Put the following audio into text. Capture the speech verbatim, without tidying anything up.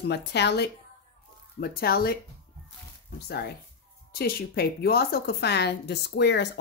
Metallic, metallic, I'm sorry, tissue paper. You also could find the squares.